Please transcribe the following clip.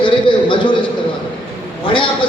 ગરીબે મજૂરી જ કરવાની. ભણ્યા.